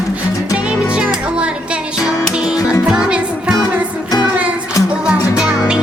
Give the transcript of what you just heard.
Baby, you're what it show me. I promise, I promise, I promise. Love.